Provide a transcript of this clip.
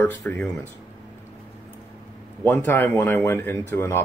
Works for humans. One time when I went into an